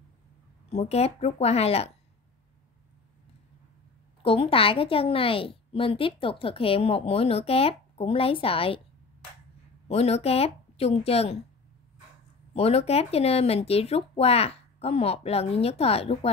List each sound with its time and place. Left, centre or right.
0.7 s a woman's voice: left
4.2 s a woman's voice: left
9.8 s a woman's voice: left
12.5 s a woman's voice: left